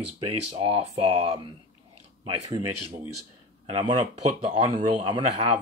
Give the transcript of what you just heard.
Based off my three Matrix movies. And I'm gonna put the Unreal. I'm gonna have